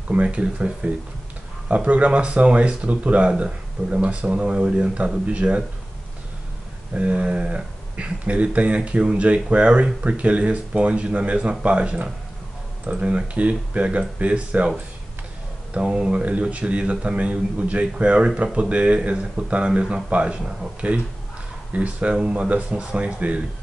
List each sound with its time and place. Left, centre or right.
0.1 s a man's voice: right
6.9 s a man's voice: right
15.7 s a man's voice: centre